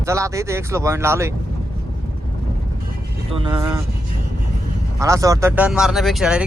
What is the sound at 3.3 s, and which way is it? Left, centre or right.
Speech, centre.